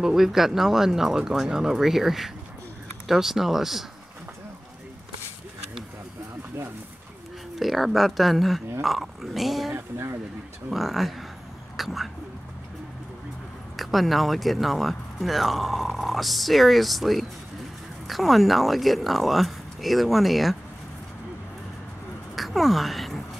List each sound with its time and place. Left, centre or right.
0.0 s speech: centre
7.5 s speech: centre
9.8 s speech: right
10.7 s speech: centre
11.7 s a sound: centre
13.7 s speech: centre
22.3 s a sound: centre